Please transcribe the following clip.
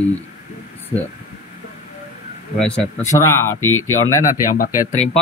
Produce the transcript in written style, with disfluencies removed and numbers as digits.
Terserah di online ada yang pakai trimpot.